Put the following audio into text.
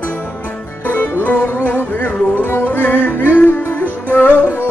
Λουλούδι, λουλούδι μυρισμένο.